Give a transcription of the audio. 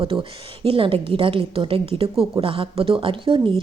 ಇಲ್ಲಾಂದರೆ ಗಿಡಗಳಿತ್ತು ಅಂದರೆ ಗಿಡಕ್ಕೂ ಕೂಡ ಹಾಕ್ಬೋದು. ಹರಿಯೋ ನೀರು.